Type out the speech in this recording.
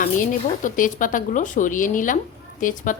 নামিয়ে নেব। তো তেজপাতাগুলো সরিয়ে নিলাম। তেজপাতা।